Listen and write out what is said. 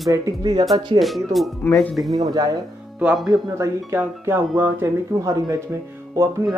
Batting के लिए ज़्यादा अच्छी रहती है, तो मैच देखने का मज़ा आया। तो आप भी अपने बताइए क्या क्या हुआ, चेन्नई क्यों हारी मैच में, और अपनी।